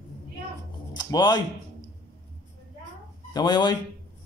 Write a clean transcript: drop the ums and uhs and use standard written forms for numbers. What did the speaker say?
Voy. Ya voy, ya voy.